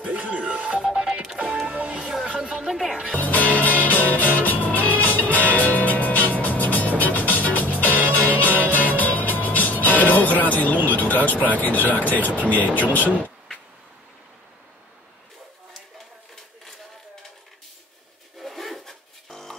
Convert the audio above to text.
9 uur. Jurgen van den Berg. De Hoge Raad in Londen doet uitspraken in de zaak tegen premier Johnson.